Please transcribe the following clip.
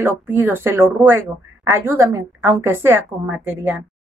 Lo pido, se lo ruego, ayúdame aunque sea con material.